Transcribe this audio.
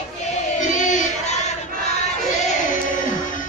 Head out of my head.